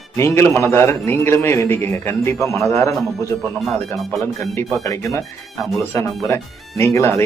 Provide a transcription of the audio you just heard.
நீங்களும் மனதார நீங்களுமே வேண்டிக்கங்க. கண்டிப்பாக மனதார நம்ம பூஜை பண்ணோம்னா அதுக்கான பலன் கண்டிப்பாக கிடைக்கும்னு நான் முழுசாக நம்புகிறேன். நீங்களும் அதே.